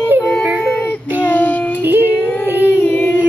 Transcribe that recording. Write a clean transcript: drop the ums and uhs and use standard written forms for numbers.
Birthday to you.